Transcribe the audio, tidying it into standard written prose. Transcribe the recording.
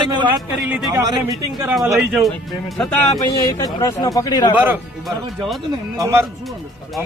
મેં વાત કરી લીધી કે આપણે મીટિંગ કરાવવા લઈ જાઉં, છતાં આપ અહીંયા એક જ પ્રશ્ન પકડી રાખો. ઉભા રહો, ઉભા રહો. જવા દો ને એમને.